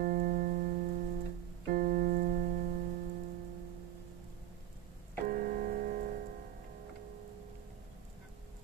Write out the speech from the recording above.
(no speech)